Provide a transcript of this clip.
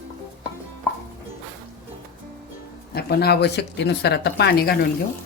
आपण आवश्यकतेनुसार आता पाणी घालून घेऊ.